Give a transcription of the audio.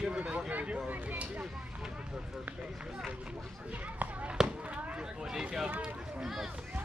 Boy, Nico.